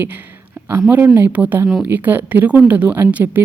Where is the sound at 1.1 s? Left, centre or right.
Right.